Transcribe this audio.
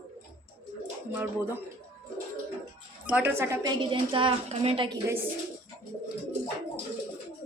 ಮಾಡ್ಬೋದು. Water setup ಹೇಗಿದೆ ಅಂತ ಕಮೆಂಟ್ ಹಾಕಿ ಗೈಸ್.